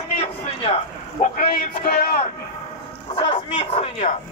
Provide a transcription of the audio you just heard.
Зміцнення української армії, за зміцнення.